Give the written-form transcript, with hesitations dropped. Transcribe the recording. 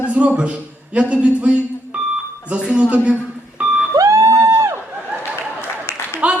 Зробиш, я тобі твої засуну тобі. А.